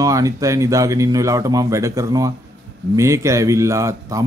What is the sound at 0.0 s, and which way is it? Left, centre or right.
Speech, centre.